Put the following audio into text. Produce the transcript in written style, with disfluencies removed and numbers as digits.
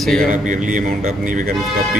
अगर आप yearly amount आप नहीं पे करें उसको आप।